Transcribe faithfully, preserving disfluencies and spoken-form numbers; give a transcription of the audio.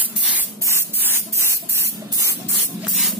(no speech)